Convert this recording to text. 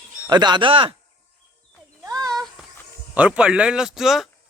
अ दादा, अरे पडला तू.